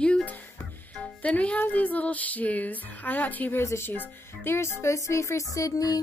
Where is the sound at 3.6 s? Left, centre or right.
Left.